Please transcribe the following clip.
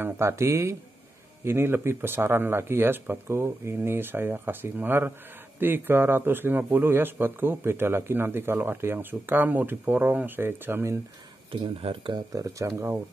Yang tadi ini lebih besaran lagi ya sobatku. Ini saya kasih mahar 350 ya sobatku. Beda lagi nanti kalau ada yang suka mau diborong, saya jamin dengan harga terjangkau.